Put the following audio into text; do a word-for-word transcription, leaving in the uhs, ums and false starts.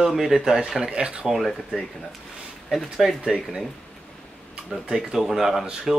Meer details, kan ik echt gewoon lekker tekenen. En de tweede tekening, dat tekent over naar aan de schilder.